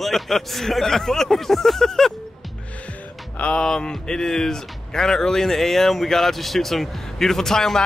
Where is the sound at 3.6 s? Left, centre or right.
Centre.